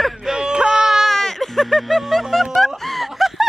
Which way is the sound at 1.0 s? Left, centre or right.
Centre.